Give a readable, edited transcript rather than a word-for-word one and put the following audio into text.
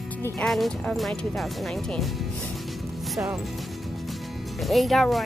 To the end of my 2019. So, we got Roy.